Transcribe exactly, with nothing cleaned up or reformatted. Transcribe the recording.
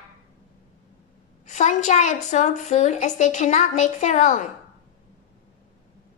Fungi absorb food as they cannot make their own.